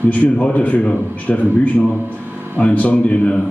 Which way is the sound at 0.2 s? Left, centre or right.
Left.